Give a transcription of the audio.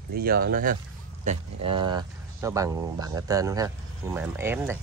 Lý do nó ha. Đây, nó bằng bằng cái tên luôn ha, nhưng mà em ém đây.